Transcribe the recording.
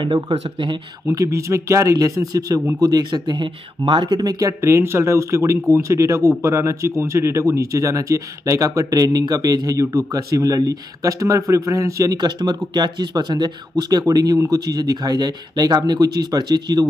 Out कर सकते हैं, उनके बीच में क्या रिलेशनशिप्स है उनको देख सकते हैं, मार्केट में क्या ट्रेंड चल रहा है उसके अकॉर्डिंग कौन से डेटा को ऊपर आना चाहिए, कौन से डेटा को नीचे जाना चाहिए। लाइक आपका ट्रेंडिंग का पेज है यूट्यूब का। Similarly customer preference यानी कस्टमर को क्या चीज़ पसंद है उसके अकॉर्डिंग ही उनको चीज़ें दिखाई जाए। लाइक आपने कोई चीज़ परचेज की तो।